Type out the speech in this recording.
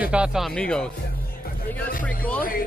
Your thoughts on Migos? Migos pretty cool.